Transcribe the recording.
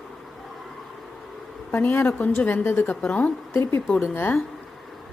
பணியாரம் கொஞ்சம் வெந்ததுக்கப்புறம் திருப்பி போடுங்க.